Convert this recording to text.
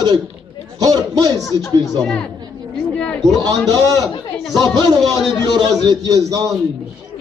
Korkmayız hiçbir zaman. Kur'an'da zafer vaat ediyor Hazreti Yezdan.